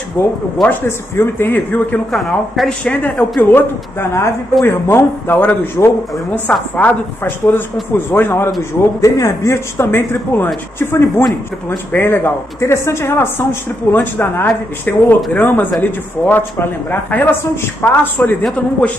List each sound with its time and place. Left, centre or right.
0.2 s speech: left
2.1 s a man's voice: centre
2.8 s speech: centre